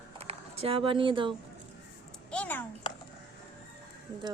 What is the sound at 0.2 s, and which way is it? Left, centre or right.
Speech, right.